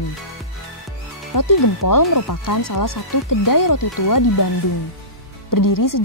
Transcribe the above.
Roti Gempol merupakan salah satu kedai roti tua di Bandung. Berdiri sejak